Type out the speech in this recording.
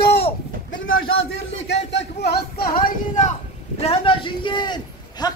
بالمجازر اللي كيرتكبوها الصهاينة الهمجيين. حق.